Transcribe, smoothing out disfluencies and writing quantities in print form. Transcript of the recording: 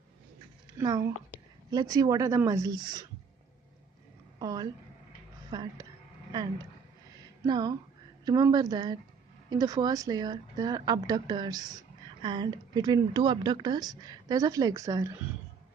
Now let's see what are the muscles. All, fat, and. Now remember that in the first layer there are abductors, and between two abductors there is a flexor.